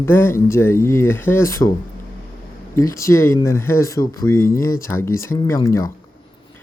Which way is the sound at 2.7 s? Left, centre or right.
Centre.